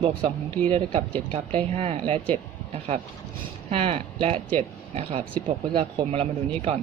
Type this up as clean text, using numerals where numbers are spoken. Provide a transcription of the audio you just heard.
บวก2คงที่ได้เท่ากับ7ครับได้5และ7นะครับ5และ7นะครับ16พฤษภาคมเรามาดูนี่ก่อน